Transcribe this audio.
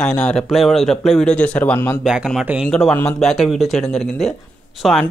ఆయన reply video చేశారు 1 month back అనమాట. నేను కూడా 1 month back video చేయడం జరిగింది. సో.